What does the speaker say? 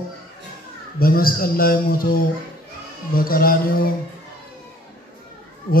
በመስቀል ላይ ሞቶ በቀራንዮ።